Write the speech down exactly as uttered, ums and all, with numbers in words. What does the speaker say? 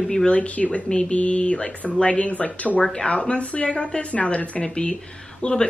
It'd be really cute with maybe like some leggings, like to work out mostly. I got this now that it's gonna be a little bit